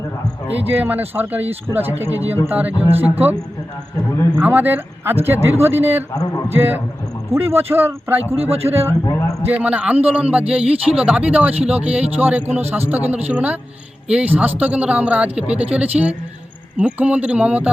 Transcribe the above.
এই যে মানে সরকারি স্কুল আছে কেকেজিএম, তার একজন শিক্ষক। আমাদের আজকে দীর্ঘদিনের যে 20 বছর, প্রায় 20 বছরের যে মানে আন্দোলন বা যে ছিল, দাবি দেওয়া ছিল কি এই চরে কোনো স্বাস্থ্যকেন্দ্র ছিল না, এই স্বাস্থ্যকেন্দ্র আমরা আজকে পেতে চলেছি মুখ্যমন্ত্রী মমতা।